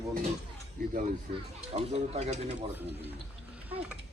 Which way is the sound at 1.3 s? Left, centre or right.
Right.